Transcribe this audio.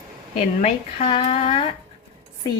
เห็นไหมคะ สี